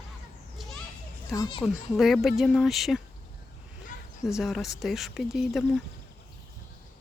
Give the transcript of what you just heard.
Так, он лебеді наші. Зараз теж підійдемо.